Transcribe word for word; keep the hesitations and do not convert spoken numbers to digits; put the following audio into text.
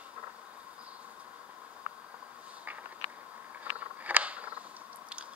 (no speech)